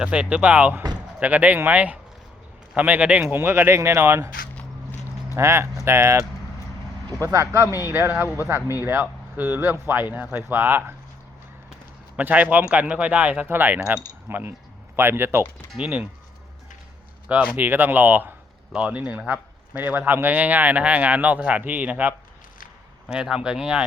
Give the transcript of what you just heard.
จะเสร็จหรือเปล่า จะกระเด้งไหม ถ้าไม่กระเด้งผมก็กระเด้งแน่นอน นะฮะแต่ อุปสรรคก็มีอีกแล้วนะครับ อุปสรรคมีอีกแล้ว คือเรื่องไฟนะไฟฟ้า มันใช้พร้อมกันไม่ค่อยได้สักเท่าไหร่นะครับ มันไฟมันจะตกนิดนึง ก็บางทีก็ต้องรอนิดนึงนะครับ ไม่ได้ว่าทำกันง่ายๆนะฮะงานนอกสถานที่นะครับ ไม่ได้ทำกันง่ายๆ